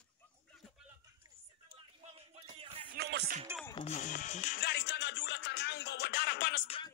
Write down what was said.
Nomor satu. Dari tanah Dula Tarang, bawa darah panas perang.